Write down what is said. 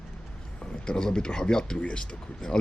Ale teraz aby trocha wiatru je, to kurde. Ale